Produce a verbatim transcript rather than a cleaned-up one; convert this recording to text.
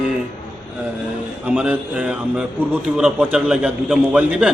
আমাদের আমরা পূর্ব ত্রিপুরা প্রচার লাগে দুইটা মোবাইল দিবেন।